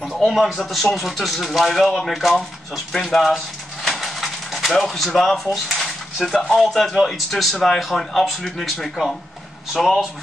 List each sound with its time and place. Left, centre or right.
0.0 s speech: centre